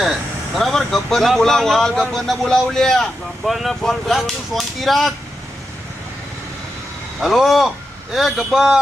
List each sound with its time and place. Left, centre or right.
0.5 s speech: centre
7.2 s speech: centre